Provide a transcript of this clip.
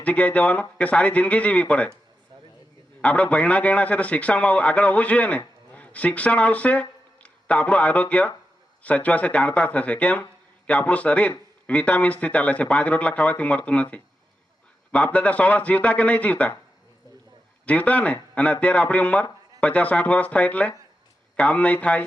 જગ્યાએ જવાનું કે સારી જિંદગી જીવવી પડે? આપણે ભણ્યા ગણ્યા છે તો શિક્ષણમાં આગળ આવવું જોઈએ ને. શિક્ષણ આવશે તો આપણું આરોગ્ય સચવાશે, જાણતા થશે. કેમ કે આપણું શરીર વિટામિન્સથી ચાલે છે, 5 રોટલા ખાવાથી મળતું નથી. બાપ દાદા 100 વર્ષ જીવતા કે નહીં જીવતા? જીવતા ને. અને અત્યારે આપણી ઉંમર 50-60 વર્ષ થાય એટલે કામ નહીં થાય.